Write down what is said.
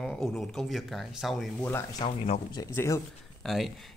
Ổn ổn công việc cái sau thì mua lại sau thì nó cũng dễ dễ hơn. Đấy.